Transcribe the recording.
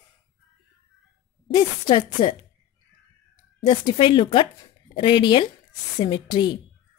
This structure, just if I look at radial symmetry.